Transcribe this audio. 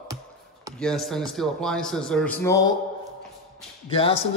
Again, stainless steel appliances. There's no gas in